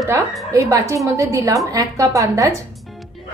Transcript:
এই বাটির মধ্যে দিলাম 1 কাপ আন্দাজ।